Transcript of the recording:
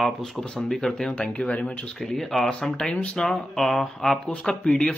आप उसको पसंद भी करते हैं, thank you very much उसके लिए। समटाइम्स ना आपको उसका पीडीएफ।